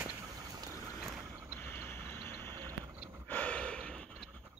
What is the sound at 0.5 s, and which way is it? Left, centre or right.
Boat, right.